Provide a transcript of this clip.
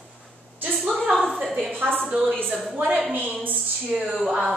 Just look at all the possibilities of what it means to